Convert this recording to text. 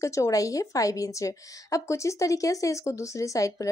चौड़ाई है 5 इंच। अब कुछ इस तरीके से इसको दूसरी साइड पर।